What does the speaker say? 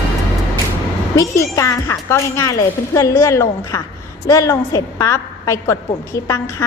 วิธีการค่ะก็ง่ายๆเลยเพื่อนๆเลื่อนลงค่ะ เลื่อนลงเสร็จปั๊บไปกดปุ่มที่ตั้งค่า